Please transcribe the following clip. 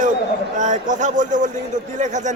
কথা বলতে বলতে কিন্তু তিলে খাজা।